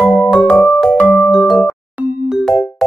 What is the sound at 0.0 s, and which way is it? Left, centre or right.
Music, centre.